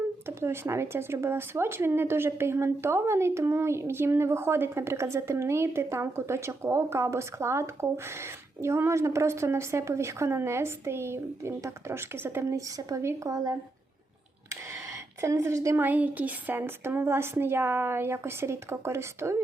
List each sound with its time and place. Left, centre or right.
0.3 s speech: right
15.2 s speech: right
15.8 s speech: right